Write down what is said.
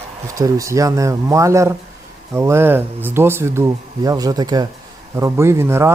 Повторюсь, я не маляр, але з досвіду я вже таке робив і не раз.